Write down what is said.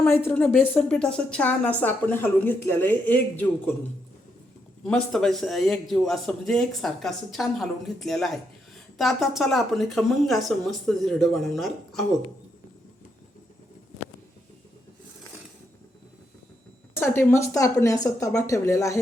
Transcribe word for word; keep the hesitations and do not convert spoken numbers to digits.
मैत्रिणी, बेसन पीठ असं छान असं आपण हलवून घेतलेलं आहे एक जीव करून, मस्त पैसे एक जीव असं म्हणजे एकसारखं असं छान हलवून घेतलेलं आहे. तर आता चला आपण खमंग असं मस्त धिरडं बनवणार आहोत. साठी मस्त आपण असा तवा ठेवलेला आहे.